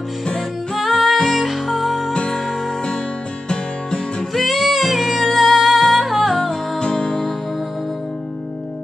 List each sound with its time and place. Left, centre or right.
0.7 s music: centre
2.1 s music: centre
4.3 s music: centre
6.8 s music: left